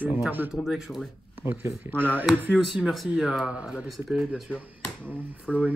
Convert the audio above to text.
Il y a une carte de ton deck, Shirley. Ok. Voilà. Et puis aussi, merci à la BCP, bien sûr. Follow.